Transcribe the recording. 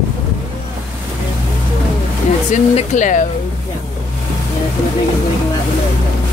And it's in the cloud. Yeah. Yeah, it's the biggest lake in Latin America.